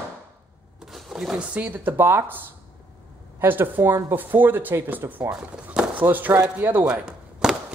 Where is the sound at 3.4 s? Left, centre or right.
Right.